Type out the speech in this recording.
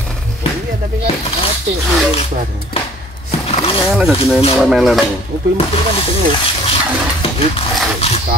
Iya, tapi kan apik mobil bareng. Ini elek dadi mele-mele. Mobil-mobil kan terus. Kita.